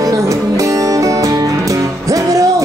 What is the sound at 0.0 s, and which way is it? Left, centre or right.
Music, right.